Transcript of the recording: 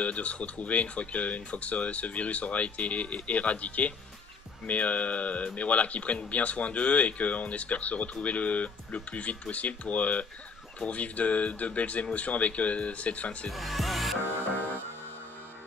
De se retrouver une fois que ce virus aura été éradiqué. Mais voilà, qu'ils prennent bien soin d'eux et qu'on espère se retrouver le plus vite possible pour vivre de belles émotions avec cette fin de saison.